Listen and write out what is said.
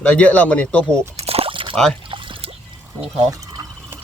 ได้เยอะแล้วมันนี่ตัวผู้ ไป ภูเขา